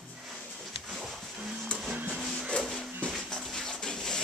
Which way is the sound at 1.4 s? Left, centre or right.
Right.